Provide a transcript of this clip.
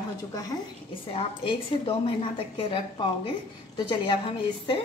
हो चुका है। इसे आप 1 से 2 महीना तक के रख पाओगे। तो चलिए अब हम इससे।